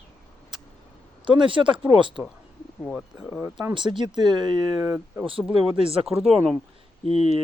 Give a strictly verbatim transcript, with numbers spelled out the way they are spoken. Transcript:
То не все так просто. От. Е, Там сидіти, е, особливо десь за кордоном, і.